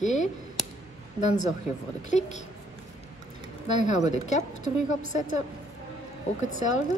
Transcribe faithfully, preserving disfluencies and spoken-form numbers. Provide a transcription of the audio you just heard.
Oké, dan zorg je voor de klik. Dan gaan we de cap terug opzetten. Ook hetzelfde.